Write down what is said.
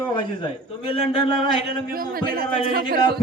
दोघांचीच आहे. तुम्ही लंडनला राहिलेलं, मी मुंबईला राहिलेलं.